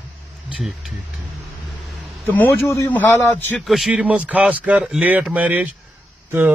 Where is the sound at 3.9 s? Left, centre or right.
Centre.